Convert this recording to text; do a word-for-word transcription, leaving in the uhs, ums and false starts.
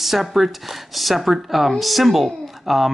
Separate, separate um, symbol. Um,